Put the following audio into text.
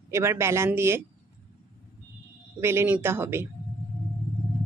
এবার বেলান দিয়ে বেলে নিতে হবে।